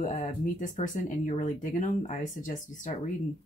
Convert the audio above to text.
Meet this person and you're really digging them, I suggest you start reading.